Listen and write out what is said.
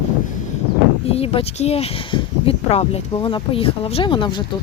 Її батьки відправлять, бо вона поїхала вже, вона вже тут.